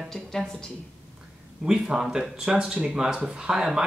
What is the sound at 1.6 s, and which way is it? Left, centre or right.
Speech, centre.